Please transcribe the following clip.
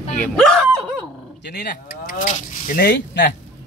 Jenny nè. Jenny nè.